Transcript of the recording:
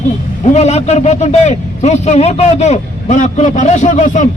భూములు లాక్కొని పోతుంటే చూస్తూ ఊరుకోవద్దు. మన హక్కుల పరిరక్షణ కోసం.